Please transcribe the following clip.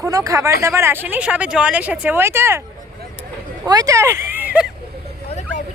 কোনো খাবার দাবার আসেনি, সবে জল এসেছে। Waiter, waiter.